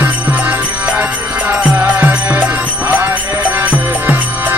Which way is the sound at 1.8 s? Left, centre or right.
Right.